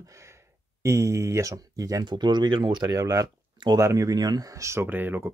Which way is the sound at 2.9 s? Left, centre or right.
Right.